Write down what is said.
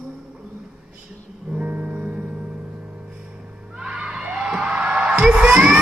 谢谢。